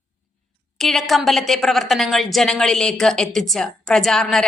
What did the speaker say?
കിഴക്കമ്പലത്തെ പ്രവർത്തനങ്ങൾ ജനങ്ങളിലേക്ക് എത്തിച്ച് പ്രചാരണ.